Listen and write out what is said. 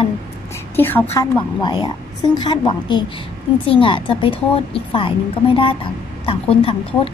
ที่เขาคาดหวังไว้อะซึ่งคาดหวังเองจริงๆอะจะไปโทษอีกฝ่ายนึงก็ไม่ได้ต่างคนต่างโทษ